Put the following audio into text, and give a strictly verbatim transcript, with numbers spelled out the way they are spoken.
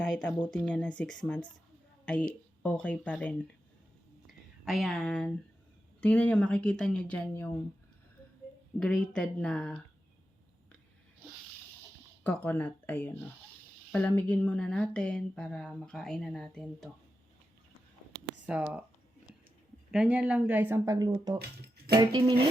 Kahit abutin niya ng six months, ay okay pa rin. Ayan. Tingnan nyo, makikita nyo dyan yung grated na coconut. Ayun, oh. Palamigin muna natin para makain na natin to. So, ganyan lang guys ang pagluto. thirty minutes.